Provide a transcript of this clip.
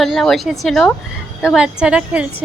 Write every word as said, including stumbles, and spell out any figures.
দোলনা বসেছিল, তো বাচ্চারা খেলছে।